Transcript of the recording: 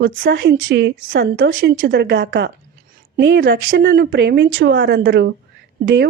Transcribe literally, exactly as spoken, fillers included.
ఉత్సాహించి సంతోషించుదురుగాక. నీ రక్షణను ప్రేమించు వారందరూ దేవుని.